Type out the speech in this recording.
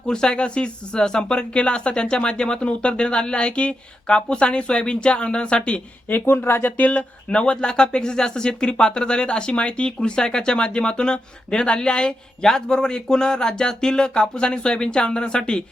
कृषी सहाय्यकाशी संपर्क केला असता त्यांच्या माध्यमातून उत्तर देण्यात आलेलं आहे की कापूस आणि सोयाबीनच्या अनुदानासाठी एकूण राज्यातील 90 लाखापेक्षा जास्त शेतकरी पात्र झालेत, अशी माहिती कृषी सहाय्यकाच्या माध्यमातून देण्यात आलेली आहे. याचबरोबर एकूण राज्यातील कापूस आणि सोयाबीनच्या अनुदानासाठी.